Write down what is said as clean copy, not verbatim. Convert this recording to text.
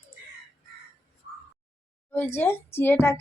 ওই যে চিড়েটাকে।